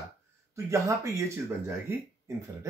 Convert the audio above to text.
तो यहां पे ये चीज बन जाएगी इन्फिनेटिव।